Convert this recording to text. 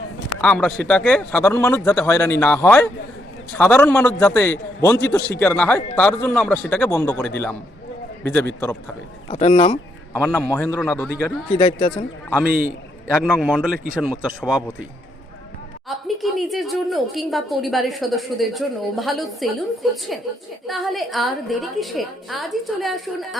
আমরা সেটাকে সাধারণ মানুষ যাতে হয়রানি না হয়, সাধারণ মানুষ যাতে বঞ্চিত শিকার না হয়, তার জন্য আমরা সেটাকে বন্ধ করে দিলাম বিজেপির তরফ থেকে। আপনার নাম? আমার নাম মহেন্দ্রনাথ অধিকারী। কি দায়িত্বে আছেন? আমি ১ নং মণ্ডলের কিষাণ মোর্চার সভাপতি। আপনি কি নিজের জন্য কিংবা পরিবারের সদস্যদের জন্য ভালো সেলুন খুঁজছেন? তাহলে আর দেরি কিসে, আজই চলে আসুন।